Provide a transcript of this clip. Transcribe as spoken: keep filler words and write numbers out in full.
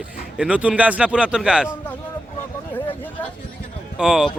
এ নতুন গাছ না পুরাতন গাছ? ও।